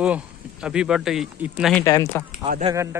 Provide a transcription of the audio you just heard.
तो अभी बट इतना ही टाइम था, आधा घंटा।